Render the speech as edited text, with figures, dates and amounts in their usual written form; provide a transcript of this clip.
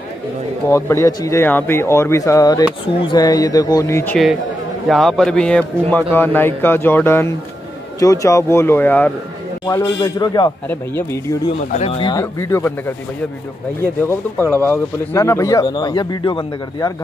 बहुत बढ़िया चीज़ है यहाँ पे। और भी सारे शूज़ हैं, ये देखो नीचे यहाँ पर भी हैं, पूमा का, नाइक का, जॉर्डन, जो चाहो बोलो यार। मोबाइल वोबाइल बेच रहे हो क्या? अरे भैया वीडियो मत बनाओ यार। वीडियो बंद कर दी भैया, वीडियो। भैया देखो तुम पकड़वाओगे पुलिस से, वीडियो मत ना ना भैया, बनाओ। भैया वीडियो बंद कर दी यार।